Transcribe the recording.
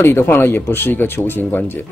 这里的话呢，也不是一个球形关节。